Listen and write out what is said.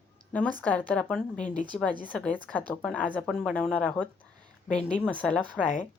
नमस्कार, तर आपण भेंडीची भाजी सगळेच खातो, पण आज आपण बनवणार आहोत भेंडी मसाला फ्राय.